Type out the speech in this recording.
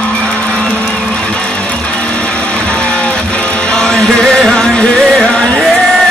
Yeah.